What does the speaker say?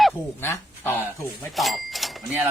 ถูกนะ ตอบถูกไม่ตอบ วันนี้เรา